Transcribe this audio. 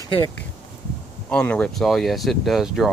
Kick on the Ripsaw. Yes, it does draw